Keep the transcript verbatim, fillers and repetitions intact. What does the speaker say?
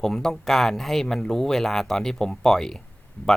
ผมต้องการให้มันรู้เวลาตอนที่ผมปล่อย